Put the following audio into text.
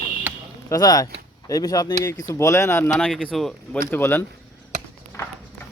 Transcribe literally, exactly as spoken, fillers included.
চাচা, এই বিষয়ে আপনি কি কিছু বলেন আর নানাকে কিছু বলতে বলেন।